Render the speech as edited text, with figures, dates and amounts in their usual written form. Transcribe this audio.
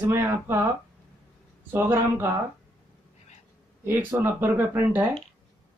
इसमें आपका 100 ग्राम का 190 रुपये प्रिंट है।